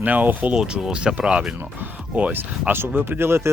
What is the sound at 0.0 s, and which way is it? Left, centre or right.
Speech, right.